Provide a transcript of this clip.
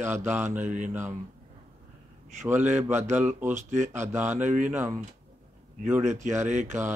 ادا نه وینم، شولې بدل اوس دې ادا نه وینم، جوړې تیارې کا.